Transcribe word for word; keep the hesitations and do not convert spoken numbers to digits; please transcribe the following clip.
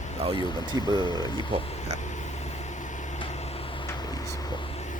เราอยู่กันที่เบอร์ ยี่สิบหก ครับ เบอร์ ยี่สิบหก